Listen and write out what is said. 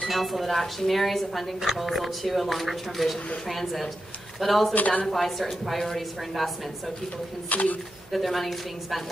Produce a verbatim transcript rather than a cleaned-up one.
Council that actually marries a funding proposal to a longer-term vision for transit, but also identifies certain priorities for investment so people can see that their money is being spent.